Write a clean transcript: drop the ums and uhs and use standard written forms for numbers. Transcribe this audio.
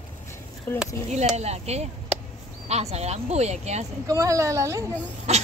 Solo así. ¿Y la de la aquella? Ah, esa gran bulla que hace. ¿Cómo es la de la lengua, no?